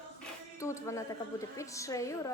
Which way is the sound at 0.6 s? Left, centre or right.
Centre.